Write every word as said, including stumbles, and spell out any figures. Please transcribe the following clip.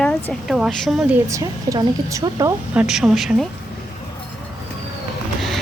একটা ওয়াশরুমও দিয়েছে, এটা অনেক ছোট, বাট সমস্যা নেই।